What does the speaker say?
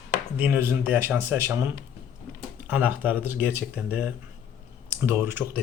Din özünde yaşansa yaşamın anahtarıdır. Gerçekten de doğru. Çok.